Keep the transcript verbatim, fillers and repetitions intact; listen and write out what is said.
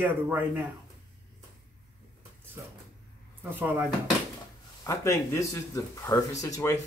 Right now. So that's all I got. I think this is the perfect situation.